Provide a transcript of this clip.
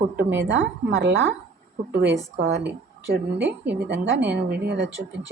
కుట్టు మీద మరలా కుట్టు వేసుకోవాలి. చూడండి, ఈ విధంగా నేను వీడియోలో చూపించిన.